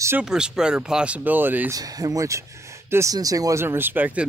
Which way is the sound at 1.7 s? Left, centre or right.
Right.